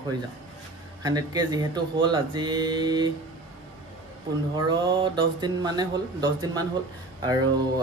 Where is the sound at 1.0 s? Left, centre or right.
Centre.